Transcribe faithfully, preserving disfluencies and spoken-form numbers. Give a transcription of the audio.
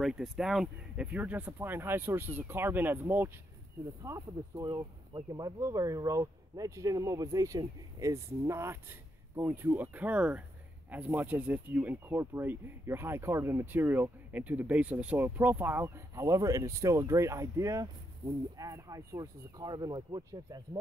Break this down. If you're just applying high sources of carbon as mulch to the top of the soil, like in my blueberry row, nitrogen immobilization is not going to occur as much as if you incorporate your high carbon material into the base of the soil profile. However, it is still a great idea when you add high sources of carbon like wood chips as mulch.